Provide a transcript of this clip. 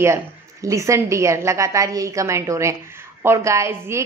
Dear, listen dear, लगातार यही comment हो रहे हैं। और गाइस ये